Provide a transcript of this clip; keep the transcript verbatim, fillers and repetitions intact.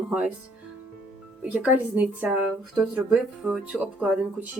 Намагаюсь. Яка різниця, хто зробив цю обкладинку, чи